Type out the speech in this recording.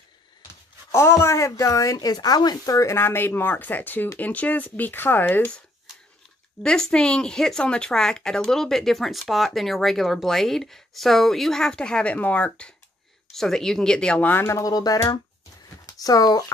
All I have done is I went through and I made marks at 2 inches because this thing hits on the track at a little bit different spot than your regular blade. So you have to have it marked so that you can get the alignment a little better. So